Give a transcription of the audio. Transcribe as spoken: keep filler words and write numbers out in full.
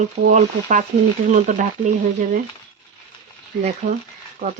অল্প অল্প পাঁচ মিনিটের মতো ঢাকলেই হয়ে যাবে। দেখো কত।